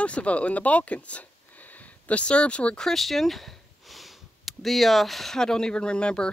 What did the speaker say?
Kosovo in the Balkans. The Serbs were Christian. I don't even remember.